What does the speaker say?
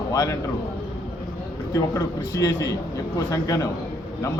Volunteer ప్రతి ఒక్కరు కృషి చేసి ఎక్కువ సంఖ్యను.